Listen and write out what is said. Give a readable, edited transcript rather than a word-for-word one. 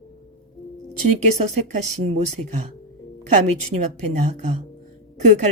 주님께서 택하신 모세가 감히 주님 앞에 나아가 그